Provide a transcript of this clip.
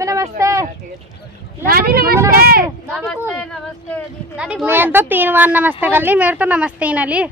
नमस्ते दादी, नमस्ते। नमस्ते नमस्ते। दादी मैंने तो 3 बार नमस्ते कर ली, मेरे तो नमस्ते ही ना ली।